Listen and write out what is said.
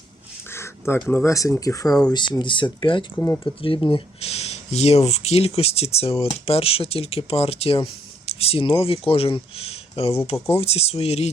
Так, новесенькі ФЕО 85, кому потрібні. Є в кількості, це от перша тільки партія. Всі нові, кожен в упаковці своїй.